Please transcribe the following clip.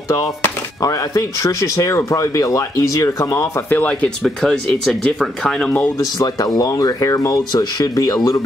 Off. Alright, I think Trish's hair would probably be a lot easier to come off. I feel like it's because it's a different kind of mold. This is like the longer hair mold, so it should be a little